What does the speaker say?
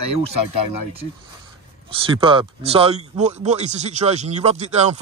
They also donated. Superb. So what is the situation? You rubbed it down for